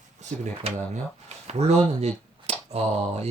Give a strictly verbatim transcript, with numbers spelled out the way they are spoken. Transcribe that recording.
쓰기로 했거든요. 물론 이제 어,